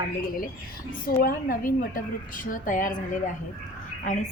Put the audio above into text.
बांधले गेलेले 16 नवीन वटवृक्ष तयार झालेले आहेत आणि.